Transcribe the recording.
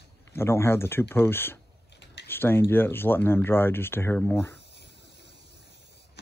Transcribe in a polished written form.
I don't have the two posts stained yet. Just letting them dry just a hair more.